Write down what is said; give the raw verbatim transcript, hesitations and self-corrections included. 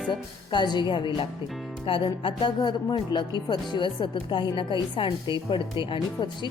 काळजी घ्यावी लागते, कारण आता घर म्हटलं की फरशीवर सतत काही ना काही सांडते, पडते आणि फरशी.